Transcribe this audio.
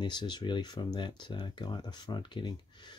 This is really from that guy at the front getting